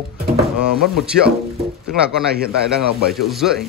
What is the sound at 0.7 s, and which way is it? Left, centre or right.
A man's voice, centre.